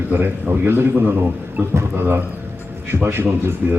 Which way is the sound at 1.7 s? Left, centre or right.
Right.